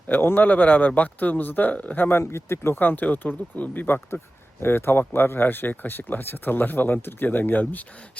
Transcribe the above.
Onlarla beraber baktığımızda hemen gittik lokantaya oturduk. Bir baktık tabaklar, her şey, kaşıklar, çatallar falan Türkiye'den gelmiş.